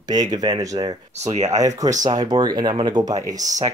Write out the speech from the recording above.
Big advantage there. So yeah, I have Cris Cyborg, and I'm going to go by a second.